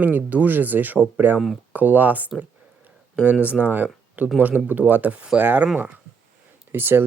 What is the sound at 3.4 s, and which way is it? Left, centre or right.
Speech, centre.